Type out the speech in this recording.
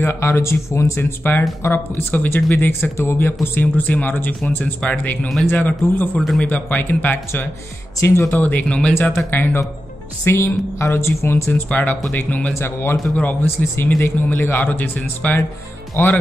ROG phone से inspired, और आप इसका विजेट भी देख सकते हो, वो भी आपको same to same ROG phone से इंस्पायर्ड देखने को मिल जाएगा। टूल का फोल्डर में भी आपको आइकन पैक जो है चेंज होता हुआ देखने को मिल जाता है, kind of same ROG phone से इंस्पायर्ड आपको देखने को मिल जाएगा। Wallpaper obviously same ही देखने को मिलेगा ROG से इंस्पायर्ड। और